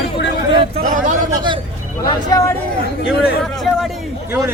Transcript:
Kiwale.